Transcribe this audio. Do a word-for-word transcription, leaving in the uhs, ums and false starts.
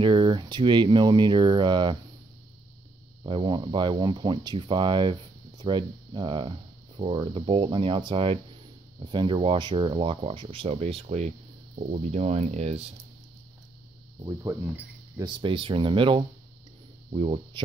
Two eight millimeter uh, by one by one point two five thread uh, for the bolt on the outside, a fender washer, a lock washer. So basically what we'll be doing is we'll be putting this spacer in the middle. We will